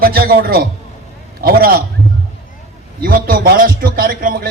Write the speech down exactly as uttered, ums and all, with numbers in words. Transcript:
ಬಚ್ಚೇಗೌಡರು ಅವರ ಇವತ್ತು ಬಹಳಷ್ಟು ಕಾರ್ಯಕ್ರಮಗಳು.